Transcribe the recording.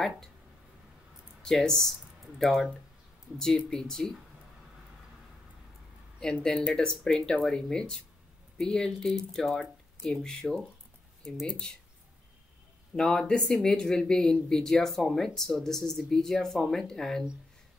Chess.jpg, and then let us print our image, plt.imshow image. Now this image will be in BGR format, so this is the BGR format, and